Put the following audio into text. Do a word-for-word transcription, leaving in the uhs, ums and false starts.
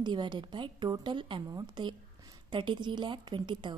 Divided by total amount thirty three lakh twenty thousand.